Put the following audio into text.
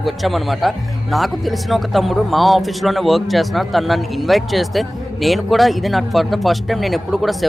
వచ్చామన్నమాట. నాకు తెలిసిన ఒక తమ్ముడు మా ఆఫీస్లోనే వర్క్ చేస్తున్నారు. తను నన్ను ఇన్వైట్ చేస్తే నేను కూడా, ఇది నాకు for the first time, నేను ఎప్పుడు కూడా.